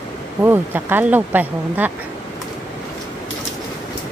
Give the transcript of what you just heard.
Ô, chả cá lâu bài hồn đó.